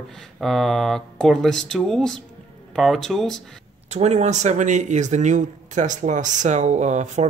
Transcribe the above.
cordless tools, power tools. 2170 is the new Tesla cell.